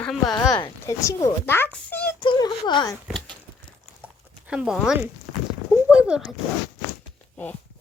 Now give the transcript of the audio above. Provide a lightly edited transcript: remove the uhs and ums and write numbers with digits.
한번 제 친구 낚시 유튜브를 한번 홍보해 보도록 할게요. 네.